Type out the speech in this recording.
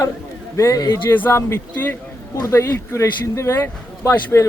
Ve cezam bitti. Burada ilk güreşindi ve baş.